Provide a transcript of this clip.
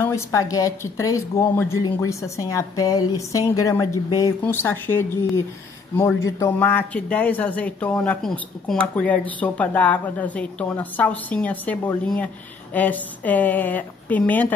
Espaguete, 3 gomos de linguiça sem a pele, 100 gramas de bacon, um sachê de molho de tomate, 10 azeitona com uma colher de sopa da água da azeitona, salsinha, cebolinha, pimenta.